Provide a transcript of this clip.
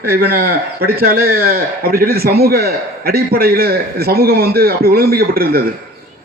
இவனை படித்தாலே அப்படின்னு சொல்லி சமூக அடிப்படையில் சமூகம் வந்து அப்படி ஒழுங்கமைக்கப்பட்டிருந்தது.